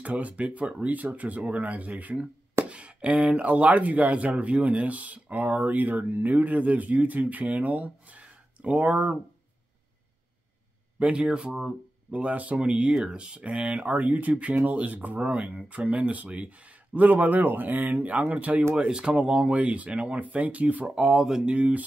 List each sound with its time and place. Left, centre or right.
0.0 s speech: right
11.0 s speech: right
12.1 s speech: right
18.8 s speech: centre
20.9 s speech: centre
21.5 s speech: right